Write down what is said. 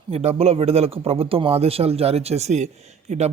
ఈ డబ్బుల విడుదలకు ప్రభుత్వం ఆదేశాలు జారీ చేసి ఈ డబ్బు.